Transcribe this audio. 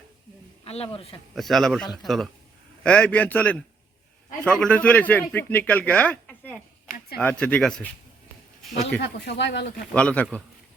আল্লাহ ভরসা। আচ্ছা, আল্লাহ ভরসা, চলো। এই বিয়ান চলেন, সকলে চলেছেন পিকনিক কালকে। হ্যাঁ, আচ্ছা ঠিক আছে, ভালো থাকো সবাই, ভালো থাকো। ভালো থাকো।